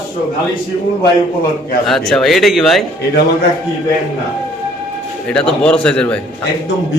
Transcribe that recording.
খালি শিমুল ভাই উপলক্ষে আজকে। আচ্ছা ভাই, এটা কি ভাই? এটা হলো কি দেন না, এটা তো বড় সাইজের ভাই। একদম।